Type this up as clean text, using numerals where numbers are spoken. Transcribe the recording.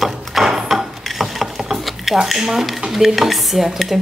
Tá uma delícia. Tô tentando.